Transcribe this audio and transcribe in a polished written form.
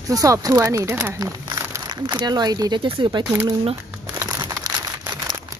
หนูชอบถั่วนี่เด้อค่ะ นี่ มันกินอร่อยดี เดี๋ยวจะซื้อไปถุงนึงเนาะ